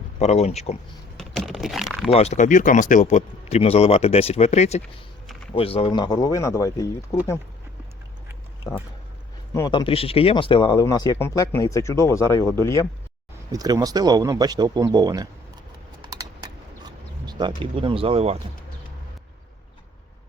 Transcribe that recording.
Поролончиком. Була ось така бірка, мастило потрібно заливати 10В30. Ось заливна горловина, давайте її відкрутимо. Так. Ну, там трішечки є мастила, але у нас є комплектне, і це чудово, зараз його дольємо. Відкрив мастило, а воно, бачите, опломбоване. Ось так, і будемо заливати.